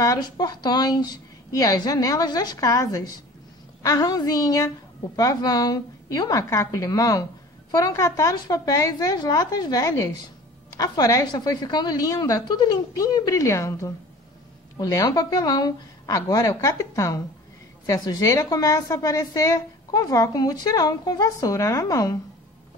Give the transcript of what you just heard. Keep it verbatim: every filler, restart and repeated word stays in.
Os portões e as janelas das casas. A rãzinha, o pavão e o macaco-limão foram catar os papéis e as latas velhas. A floresta foi ficando linda, tudo limpinho e brilhando. O leão papelão agora é o capitão. Se a sujeira começa a aparecer, convoca um mutirão com vassoura na mão.